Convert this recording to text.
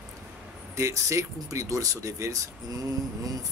Ser cumpridor de seus deveres não.